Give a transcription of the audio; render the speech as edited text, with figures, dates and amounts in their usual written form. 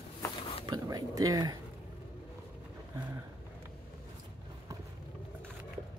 Put it right there.